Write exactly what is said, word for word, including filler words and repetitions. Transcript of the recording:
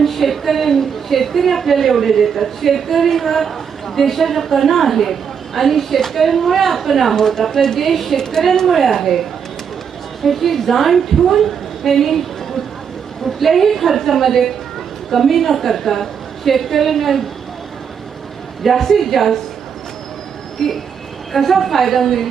शेतकऱ्यां शेतकरी आपल्याला एवढे देतात. शेतकरी हा देशाचा कणा आहे आणि शेतकऱ्यांमुळे आपण आहोत, आपला देश शेतकऱ्यांमुळे आहे. ह्याची जाण ठेवून त्यांनी कुठल्याही खर्चामध्ये कमी न करता शेतकऱ्यांना जास्तीत जास्त की कसा फायदा होईल.